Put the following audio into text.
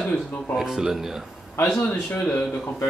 Is no problem. Excellent, yeah. I just want to show you the comparison.